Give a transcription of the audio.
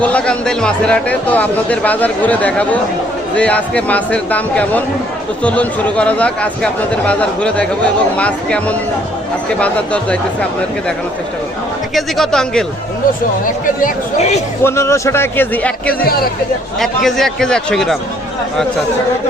গোলাকান্দাইল মাছের হাটে। তো আপনাদের বাজার ঘুরে দেখাবো যে আজকে মাছের দাম কেমন। তো চলুন শুরু করা যাক। আজকে আপনাদের বাজার ঘুরে দেখাবো এবং মাছ কেমন আজকে বাজার দর যাইতেছে আপনাদেরকে দেখানোর চেষ্টা করবো। কেজি কত আঙ্কেল? 1500 টাকা কেজি। এক কেজি, এক কেজি, এক কেজি 100 গ্রাম। আচ্ছা আচ্ছা।